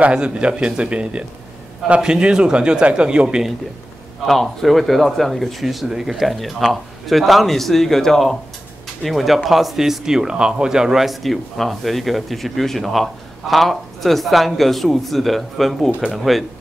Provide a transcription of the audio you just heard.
还是比较偏这边一点，那平均数可能就在更右边一点啊，所以会得到这样的一个趋势的一个概念啊。所以当你是一个叫英文叫 positive skew 了哈，或叫 right skew 啊的一个 distribution 的话，它这三个数字的分布可能会。